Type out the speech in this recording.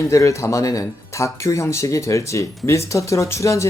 들을 담아내는 다큐 형식이 될지, 미스터트롯 출연진.